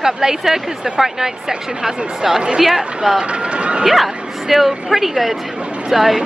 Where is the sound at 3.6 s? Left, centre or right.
Right.